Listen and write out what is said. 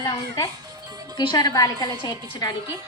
ఉంటే కిషోర బాలికలు చేర్పించడానికి.